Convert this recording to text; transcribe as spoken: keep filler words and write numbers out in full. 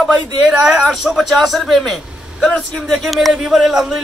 भाई दे रहा है आठ सौ पचास रुपए में। कलर स्कीम देखिए मेरे व्यूअर, अल्हम्दुलिल्लाह।